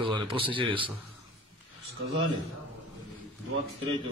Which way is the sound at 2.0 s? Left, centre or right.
Right.